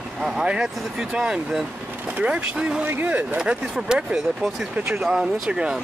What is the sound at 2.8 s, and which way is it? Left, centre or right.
Speech, right.